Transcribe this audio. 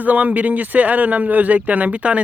Zaman birincisi en önemli özelliklerinden bir tanesi.